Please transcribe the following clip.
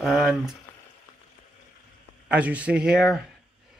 And as you see here,